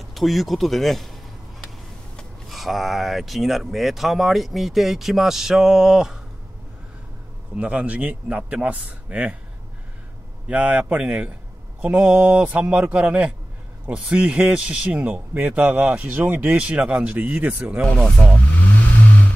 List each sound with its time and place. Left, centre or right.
0.0 s speech: centre
2.5 s speech: centre
7.5 s a man's voice: centre
10.5 s a man's voice: centre
17.8 s speech: centre